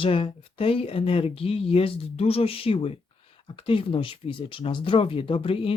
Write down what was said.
Że w tej energii jest dużo siły, aktywność fizyczna, zdrowie, dobry.